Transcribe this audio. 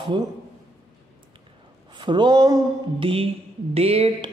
From the date.